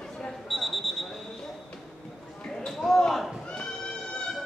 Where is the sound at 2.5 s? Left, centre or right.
Centre.